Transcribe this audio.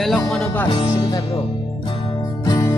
Belok mano bar, sini bro.